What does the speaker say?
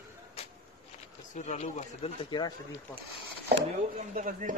تصویر را لوباسه، دلته کې راشه دې خوا. یو دغه ځای.